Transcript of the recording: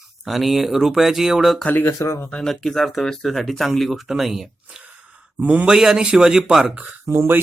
आणि रुपयाची एवढं खाली घसरण होणं नक्कीच अर्थव्यवस्थेसाठी चांगली गोष्ट नाही आहे. मुंबई आणि शिवाजी पार्क, मुंबई.